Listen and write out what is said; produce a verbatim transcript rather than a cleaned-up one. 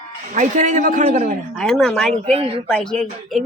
આઈથે નહીં વખાણ કરવાના. એમાં મારી કેવી રૂપાઈ છે. એવી.